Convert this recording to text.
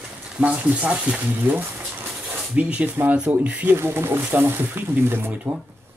Mache ich ein Fazitvideo, wie ich jetzt mal so in 4 Wochen, ob ich da noch zufrieden bin mit dem Monitor.